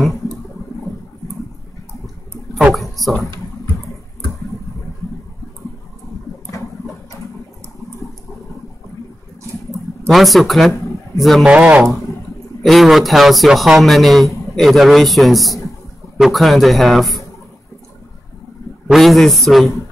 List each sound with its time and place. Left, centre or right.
2.7 s a sound: centre
9.7 s a sound: centre
11.1 s speech: centre
11.4 s speech: centre
12.6 s speech: centre
18.9 s speech: centre